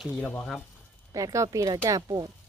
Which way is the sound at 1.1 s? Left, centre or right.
Right.